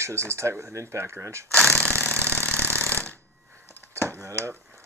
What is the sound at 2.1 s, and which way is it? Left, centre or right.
Engine, right.